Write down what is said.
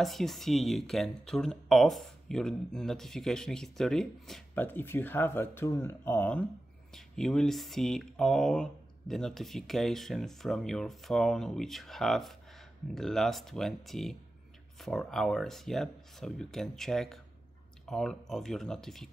As you see, you can turn off your notification history, but if you have a turn on, you will see all the notification from your phone which have the last 24 hours. Yep, so you can check all of your notifications.